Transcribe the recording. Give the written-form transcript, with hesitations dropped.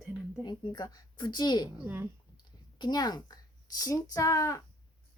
되는데. 아니, 그러니까 굳이 응. 그냥 진짜.